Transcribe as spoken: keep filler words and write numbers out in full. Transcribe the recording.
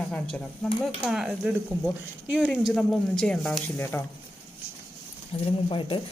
കാണിച്ചു തരാം. നമ്മൾ ഇതെടുക്കുമ്പോൾ ഈ ഒരു ഇഞ്ച് നമ്മളൊന്നും ചെയ്യേണ്ട ആവശ്യമില്ല കേട്ടോ. അതിന് മുമ്പായിട്ട്.